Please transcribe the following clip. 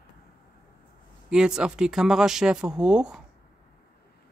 Gehe jetzt auf die Kameraschärfe hoch.